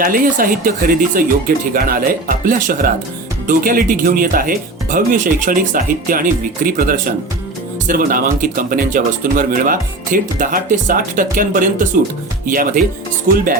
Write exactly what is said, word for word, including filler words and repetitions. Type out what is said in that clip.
शालेय साहित्य खरेदीचं योग्य ठिकाण आलंय आपल्या शहरात. डोकॅलिटी घेऊन येत आहे भव्य शैक्षणिक साहित्य आणि विक्री प्रदर्शन. सर्व नामांकित कंपन्यांच्या वस्तूंवर मिळवा थेट दहा ते साठ टक्क्यांपर्यंत सूट. यामध्ये स्कूल बॅग.